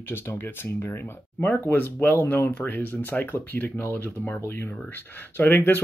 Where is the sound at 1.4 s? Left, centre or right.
Left.